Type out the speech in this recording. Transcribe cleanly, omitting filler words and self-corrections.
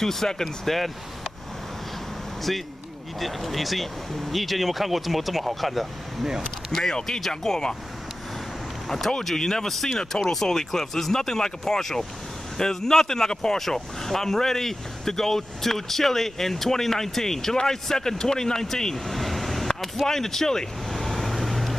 2 seconds, Dad. See, you see，你以前有没有看过这么好看的？没有。没有，跟你讲过吗？I told you, you never seen a total solar eclipse. There's nothing like a partial. There's nothing like a partial. I'm ready to go to Chile in 2019, July 2nd, 2019. I'm flying to Chile.